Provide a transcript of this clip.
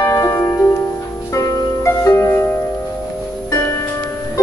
(no speech)